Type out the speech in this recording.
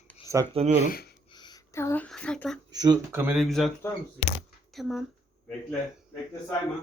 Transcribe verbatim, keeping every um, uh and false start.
Saklanıyorum. Tamam, saklan. Şu kamerayı güzel tutar mısın? Tamam. Bekle. Bekle, sayma.